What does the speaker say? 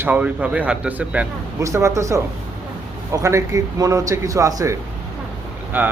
স্বাভাবিকভাবে হাঁটতেছে প্যান্ট। বুঝতে পারতেছো? ওখানে কি মনে হচ্ছে কিছু আছে?